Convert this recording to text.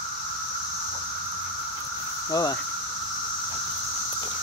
Ơ.